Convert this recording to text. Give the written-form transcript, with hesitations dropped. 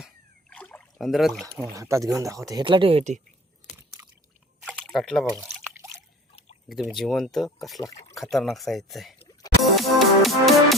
15 हातात घेऊन दाखवतो. हेटला ठेव हेटी. कटला बघा, एकदम जिवंत, कसला खतरनाक साईजचा आहे.